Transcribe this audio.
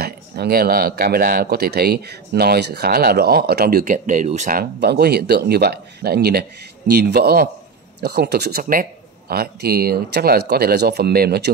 Nó nghe là camera có thể thấy noise khá là rõ ở trong điều kiện đầy đủ sáng, vẫn có hiện tượng như vậy. Đấy, nhìn này, nhìn vỡ, nó không thực sự sắc nét. Đấy, thì chắc là có thể là do phần mềm nó chưa.